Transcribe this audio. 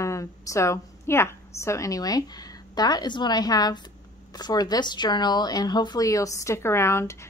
So yeah, so anyway, that is what I have for this journal, and hopefully you'll stick around.